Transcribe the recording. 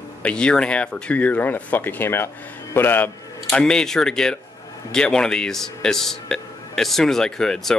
a year and a half or 2 years, or when the fuck it came out. But I made sure to get one of these as soon as I could. So.